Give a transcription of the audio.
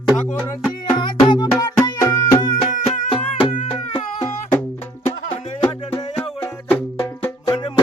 જાગો રસિયા જાગો પાટૈયા. મને અડને અવળે મને.